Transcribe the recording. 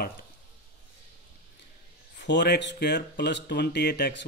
4x square plus 28x.